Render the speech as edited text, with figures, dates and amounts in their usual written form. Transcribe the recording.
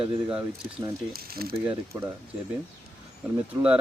అతిథిగా విచ్చేసినటువంటి ఎంపీ గారికి కూడా జై భీమ్. మరి మిత్రులారా.